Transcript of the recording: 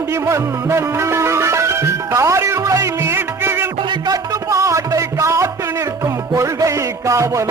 மன்னன் காரிருளை நீக்குகின்ற கட்டுப்பாட்டை காத்து நிற்கும் கொள்கை காவல்.